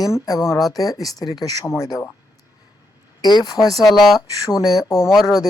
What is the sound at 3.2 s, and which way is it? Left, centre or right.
Speech, left.